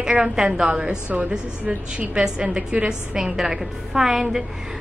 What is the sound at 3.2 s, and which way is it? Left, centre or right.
A woman's voice, centre.